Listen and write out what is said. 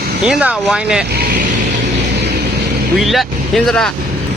ဟင်္သာဝိုင်းနဲ့ဝီလက်ဟင်္စရ။